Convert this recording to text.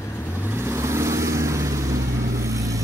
(no speech)